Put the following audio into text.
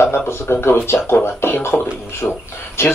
刚刚不是跟各位讲过吗？天候的因素，其实。